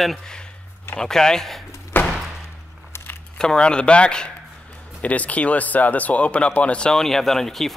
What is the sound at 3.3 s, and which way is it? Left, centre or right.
Speech, centre.